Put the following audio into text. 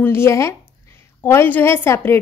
लिया है। ऑयल जो है सेपरेट।